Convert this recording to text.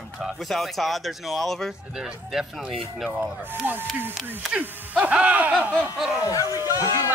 Without Todd, there's no Oliver? There's definitely no Oliver. 1, 2, 3, shoot! There we go!